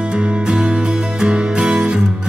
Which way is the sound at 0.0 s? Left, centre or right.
Centre.